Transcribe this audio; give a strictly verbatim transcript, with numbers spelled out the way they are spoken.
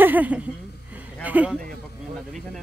Uh-huh.